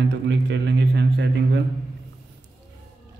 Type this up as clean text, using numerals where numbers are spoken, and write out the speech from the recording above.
तो क्लिक कर लेंगे फ्रेंड्स सेटिंग पर।